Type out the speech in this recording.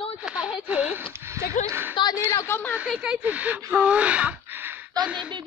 นู่นจะไปให้ถึงจะขึ้นตอนนี้เราก็มาใกล้ๆถึงครึ่งทางแล้วนะคะ ตอนนี้บี